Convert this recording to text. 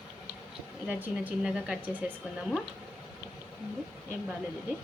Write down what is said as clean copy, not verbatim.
ఇలా చిన్న చిన్నగా కట్ చేసేసుకుందాము. ఏం బాగాలేదు ఇది.